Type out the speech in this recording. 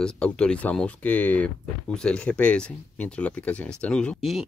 Entonces autorizamos que use el GPS mientras la aplicación está en uso y